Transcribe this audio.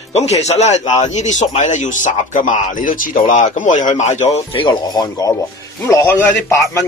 咁其實咧嗱，呢啲粟米咧要烚噶嘛，你都知道啦。咁我又去買咗幾個羅漢果喎。咁羅漢果有啲8蚊。